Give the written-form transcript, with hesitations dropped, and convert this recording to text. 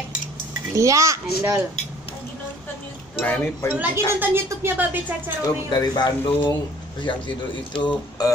Iya. Endol. Lagi nonton YouTube. Nah, ini lagi nonton YouTube-nya Babe Caca Romeo. Dari Bandung, terus yang tidur itu.